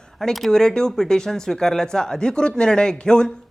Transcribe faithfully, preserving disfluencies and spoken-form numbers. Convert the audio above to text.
आणि curative petition स्वीकारल्याचा अधिकृत निर्णय घेऊन.